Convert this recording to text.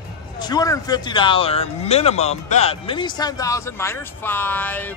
$250 minimum bet. Mini's 10,000, minor's 5.